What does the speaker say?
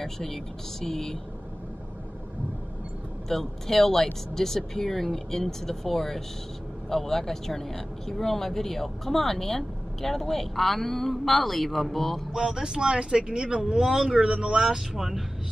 So you could see the taillights disappearing into the forest. Oh, well, that guy's turning it. He ruined my video. Come on, man. Get out of the way. Unbelievable. Well, this line is taking even longer than the last one.